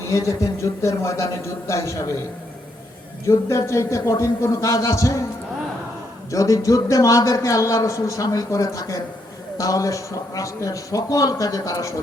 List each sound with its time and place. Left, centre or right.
0.1 s speech: left
3.7 s speech: left
6.3 s a man's voice: left